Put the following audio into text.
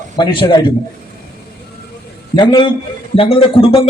മനുഷ്യരായിരുന്നു. ഞങ്ങൾ ഞങ്ങളുടെ കുടുംബങ്ങൾ.